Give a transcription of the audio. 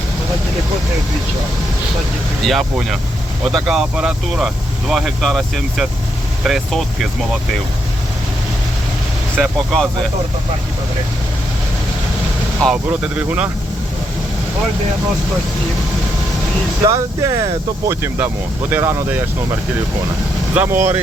На телефон не відповідав. Я поняв. Отака апаратура, 2 гектара 73 сотки змолотив. Все показує. Мотор там нахі подрече. А, обороти двигуна? 097 50. Та де, то потім дамо, бо ти рано даєш номер телефона. За мого.